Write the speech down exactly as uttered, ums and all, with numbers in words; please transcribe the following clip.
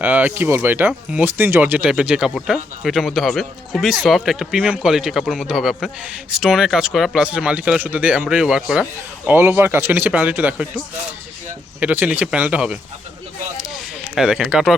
কি বলবো এটা, মসলিন জর্জেট টাইপের যে কাপড়টা, ওইটার মধ্যে হবে। খুবই সফট একটা প্রিমিয়াম কোয়ালিটির কাপড়ের মধ্যে হবে আপনার। স্টোনের কাজ করা, প্লাস হচ্ছে মাল্টি কালার সুতো দিয়ে এমব্রয়ডারি ওয়ার্ক করা, অল ওভার কাজ করে। নিচে প্যানেল একটু দেখো একটু, এটা হচ্ছে নিচে প্যানেলটা হবে। হ্যাঁ দেখেন, কাটওয়ার্ক।